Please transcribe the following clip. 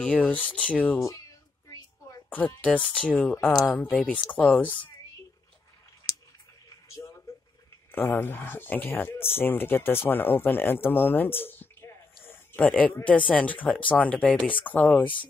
Use to clip this to baby's clothes. I can't seem to get this one open at the moment, but this end clips onto baby's clothes.